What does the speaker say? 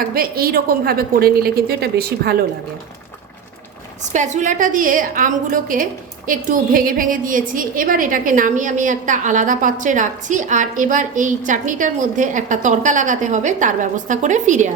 থাকবে। এই রকমভাবে করে নিলে কিন্তু এটা বেশি ভালো লাগে। স্প্যাচুলাটা দিয়ে আমগুলোকে একটু ভেঙে ভেঙে দিয়েছি। এবার এটাকে নামিয়ে আমি একটা আলাদা পাত্রে রাখছি। আর এবার এই চাটনিটার মধ্যে একটা তড়কা লাগাতে হবে, তার ব্যবস্থা করে ফিরে।